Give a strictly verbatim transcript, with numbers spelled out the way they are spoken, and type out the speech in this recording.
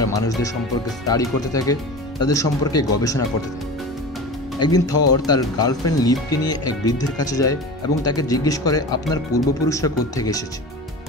মানুষদের সম্পর্কে স্টাডি করতে থাকে, তাদের সম্পর্কে গবেষণা করতে থাকে। একদিন থর তার গার্লফ্রেন্ড লিভকে নিয়ে এক বৃদ্ধের কাছে যায় এবং তাকে জিজ্ঞেস করে, আপনার পূর্বপুরুষরা কোত্থেকে এসেছে?